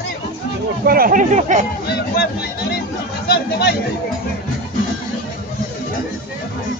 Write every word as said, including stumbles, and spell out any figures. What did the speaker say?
Soy un buen bailarín, profesor de baile.